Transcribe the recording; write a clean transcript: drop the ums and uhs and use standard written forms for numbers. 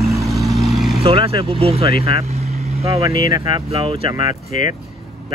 โซลาร์เซลล์บูมบูมสวัสดีครับ ก็วันนี้นะครับเราจะมา test